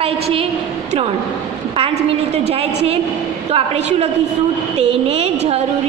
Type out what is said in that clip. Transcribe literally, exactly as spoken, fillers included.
છે ત્રણ. પાંચ મિલી તો જાય છે, તો આપણે શું લખીશું? તેને જરૂરી.